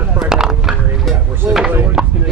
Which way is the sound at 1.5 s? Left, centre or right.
Right.